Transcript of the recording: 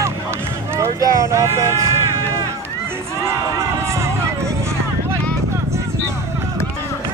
Third down, offense.